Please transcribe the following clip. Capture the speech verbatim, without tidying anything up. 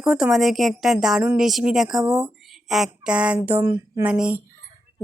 দেখো, তোমাদেরকে একটা দারুণ রেসিপি দেখাবো, একটা একদম মানে।